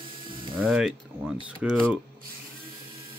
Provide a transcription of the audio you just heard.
All right, one screw.